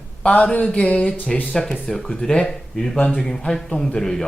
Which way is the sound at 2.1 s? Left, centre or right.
Centre.